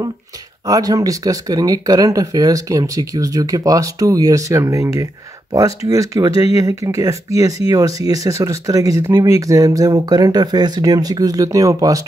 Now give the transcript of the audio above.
आज हम डिस्कस करेंगे करंट अफेयर्स के MCQs जो कि पास्ट 2 ईयर्स से हम लेंगे। पास्ट 2 इयर्स की वजह यह है क्योंकि FPSC और CSS और इस तरह के जितनी भी एग्जाम्स हैं वो करंट अफेयर्स से जो MCQs लेते हैं वो पास्ट।